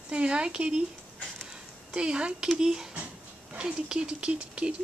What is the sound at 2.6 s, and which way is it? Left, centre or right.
Speech, centre.